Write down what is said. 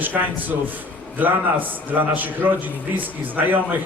Mieszkańców, dla nas, dla naszych rodzin, bliskich, znajomych.